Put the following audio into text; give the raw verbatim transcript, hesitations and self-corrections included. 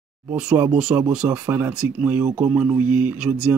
Bonswa, bonswa, bonswa fanatik mwen yo, kòman nou ye? Jodi.